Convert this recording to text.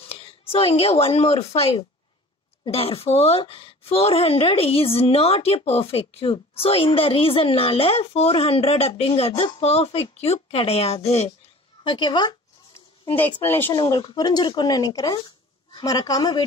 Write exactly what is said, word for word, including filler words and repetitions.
So இங்கே one more five. Therefore four hundred is not a perfect cube. So இந்த ரீசன்னால four hundred அப்படிங்கிறது perfect cube கிடையாது. ஓகேவா? இந்த எக்ஸ்பிளனேஷன் உங்களுக்கு புரிஞ்சிருக்கும்னு நினைக்கிறேன். மறக்காமல்.